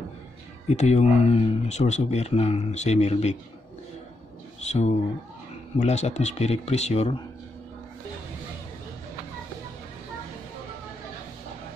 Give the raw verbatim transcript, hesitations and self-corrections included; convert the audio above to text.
Ito yung source of air ng semi-aerobic. So, mula sa atmospheric pressure,